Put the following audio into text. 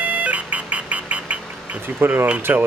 If you put it on